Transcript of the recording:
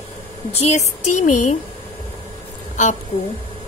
GST में आपको